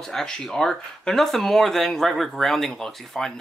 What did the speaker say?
Actually are. They're nothing more than regular grounding lugs you find in